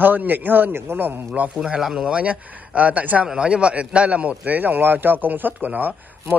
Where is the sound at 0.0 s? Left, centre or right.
Right.